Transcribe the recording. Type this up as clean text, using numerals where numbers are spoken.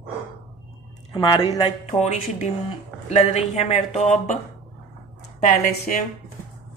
हमारी लाइट थोड़ी सी डिम लग रही है मेरे तो अब पहले से।